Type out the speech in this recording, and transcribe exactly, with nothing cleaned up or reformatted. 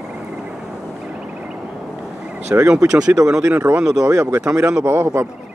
Se ve que es un pichoncito que no tienen robando todavía porque está mirando para abajo para,